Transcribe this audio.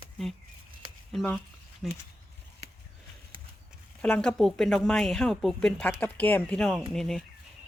นี่ เห็นบ่นี่ ฝรั่งเขาปลูกเป็นดอกไม้เฮาปลูกเป็นผักกับแกล้มพี่น้องนี่นี่